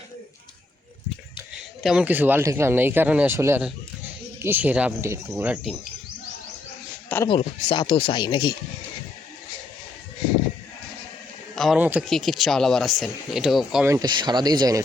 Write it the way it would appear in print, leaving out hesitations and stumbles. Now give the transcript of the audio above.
তেমন কিছু বাল ঠেকলাম না, এই কারণে আসলে আর কিসের আপডেট ঘোড়ার ডিম। তারপর চা তো চাই নাকি? আমার মতো কে কে চা লাভার আছেন, এটাও কমেন্টে সাড়া দিয়ে যায় না।